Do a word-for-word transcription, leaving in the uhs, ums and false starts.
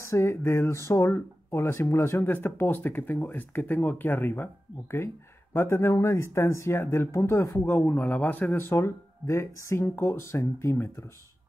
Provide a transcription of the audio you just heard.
Del sol o la simulación de este poste que tengo, que tengo aquí arriba, ¿ok? Va a tener una distancia del punto de fuga uno a la base del sol de cinco centímetros.